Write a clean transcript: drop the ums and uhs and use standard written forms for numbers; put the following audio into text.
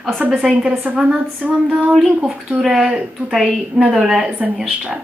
Osoby zainteresowane odsyłam do linków, które tutaj na dole zamieszczę.